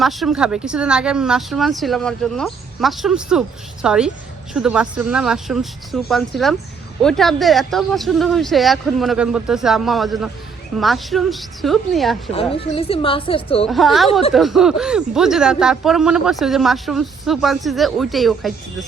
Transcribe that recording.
Mushroom খাবে। কিছুদিন আগে আমি মাশরুম আনছিলাম ওর জন্য, mushroom soup, sorry শুধু মাশরুম না, মাশরুম স্যুপ আনছিলাম। ওইটা আপনাদের এত পছন্দ হয়েছে, এখন মনে করেন বলতেছে আম্মা আমার জন্য মাশরুম স্যুপ নিয়ে আসবে। আমি শুনেছি মাছের স্যুপ। হ্যাঁ, ও তো বুঝে না, তারপরে মনে পড়ছে যে মাশরুম স্যুপ আনছি যে ওইটাই ও খাইতেছে।